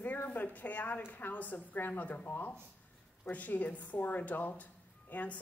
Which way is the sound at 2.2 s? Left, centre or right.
Left.